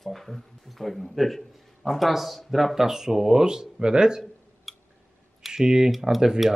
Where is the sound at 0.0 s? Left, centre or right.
Centre.